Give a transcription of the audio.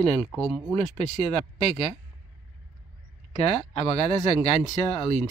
Tenen com una espècie de pega que a vegades enganxa a.